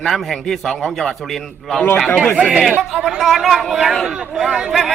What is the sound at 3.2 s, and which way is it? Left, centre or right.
Speech, centre.